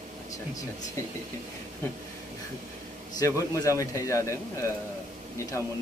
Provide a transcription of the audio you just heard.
आচ্ছা आচ্ছা, जोबोद मोजां मेथाइ जादों। नितामनि।